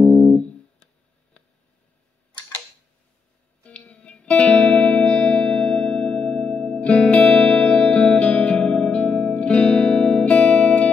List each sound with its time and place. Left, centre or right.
0.0 s music: left
3.6 s music: left